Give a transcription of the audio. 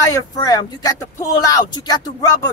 Diaphragm. You got to pull out. You got the rubber.